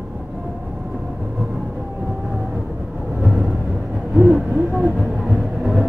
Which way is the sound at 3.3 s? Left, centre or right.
Centre.